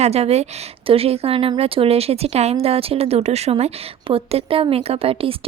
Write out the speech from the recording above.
সাজাবে, তো সেই কারণে আমরা চলে এসেছি। টাইম দেওয়া ছিল 2টোর সময়। প্রত্যেকটা মেকআপ আর্টিস্টই।